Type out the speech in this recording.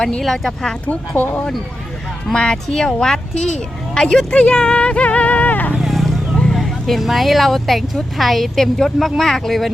วันนี้เราจะพาทุกคน มาเที่ยววัดที่อยุธยาค่ะ เห็นไหมเราแต่งชุดไทยเต็มยศมาก ๆ เลยวัน